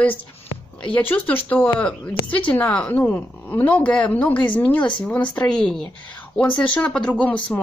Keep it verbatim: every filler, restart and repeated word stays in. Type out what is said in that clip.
То есть я чувствую, что действительно, ну, многое, многое изменилось в его настроении. Он совершенно по-другому смотрит.